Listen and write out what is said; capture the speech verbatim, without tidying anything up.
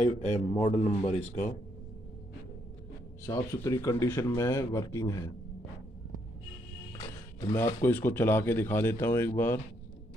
M model number इसका। साफ़ सुथरी कंडीशन में है, वर्किंग है। तो मैं आपको इसको चला के दिखा देता हूँ एक बार।